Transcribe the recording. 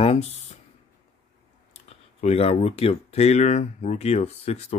So we got rookie of Taylor, rookie of Sixto